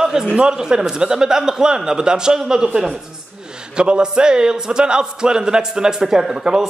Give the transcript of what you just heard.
איז נאר דורך תורה ומצוות, מען דארף נאך לערנען, אבער די המשכה איז נאר דורך תורה ומצוות. קבלת עול, עס וועט ווערן אלץ קלאר אין די נעקסטע קטע, אבער קבלת.